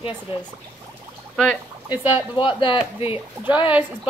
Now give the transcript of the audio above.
Yes, it is. But it's that the dry ice is